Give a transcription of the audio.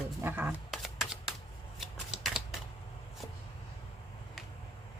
นะคะ